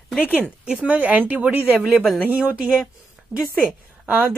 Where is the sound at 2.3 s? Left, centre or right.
Centre.